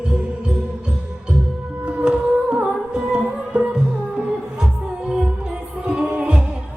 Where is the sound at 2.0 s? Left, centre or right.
Centre.